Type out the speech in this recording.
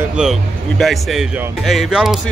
Look, we backstage, y'all. Hey, if y'all don't see